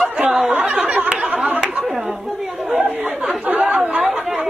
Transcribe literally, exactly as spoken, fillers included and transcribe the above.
Go. Go.